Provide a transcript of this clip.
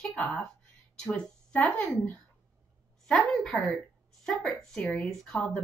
Kickoff to a seven-part separate series called The